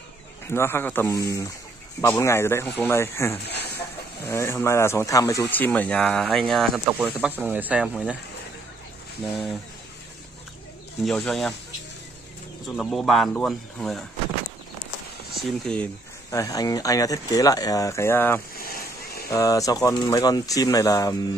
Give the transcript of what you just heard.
Nó khác tầm 3-4 ngày rồi đấy, không xuống đây. Đấy, hôm nay là xuống thăm mấy chú chim ở nhà anh dân tộc dân Bắc cho mọi người xem mọi người nhé. Đây. Nhiều cho anh em. Nói chung là bô bàn luôn mọi người ạ. Chim thì đây, anh đã thiết kế lại cái cho mấy con chim này là.